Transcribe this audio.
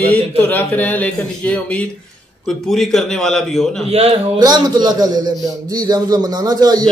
उम्मीद तो रख रहे हैं, लेकिन ये उम्मीद कोई पूरी करने वाला भी हो ना। यार। रहमतुल्लाह का ले लें बयान जी, रहमतुल्लाह मनाना चाहिए।